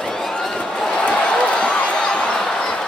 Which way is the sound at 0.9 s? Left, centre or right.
Left.